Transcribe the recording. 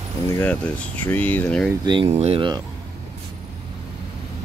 And they got this trees and everything lit up.